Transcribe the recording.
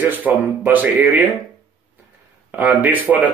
From Basse area. And this further